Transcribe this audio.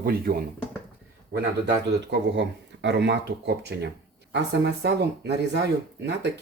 Бульйону. Вона додасть додаткового аромату копчення. А саме сало нарізаю на такі.